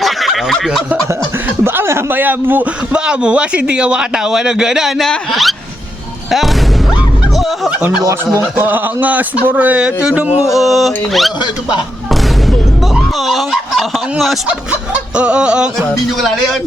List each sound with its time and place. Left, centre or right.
0.0 s snicker: centre
1.6 s a sound: right
2.9 s a man's voice: centre
4.9 s speech: centre
8.4 s a man's voice: right
9.8 s a man's voice: centre
10.5 s speech: centre
13.2 s turkey: centre
14.7 s speech: centre
16.2 s speech: centre